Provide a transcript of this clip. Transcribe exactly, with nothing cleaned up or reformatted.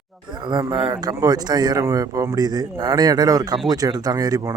அதான் கம்பை வச்சு தான் ஏற போக முடியுது. நானே இடையில ஒரு கம்பு வச்சு எடுத்து தாங்க ஏறி போனேன்.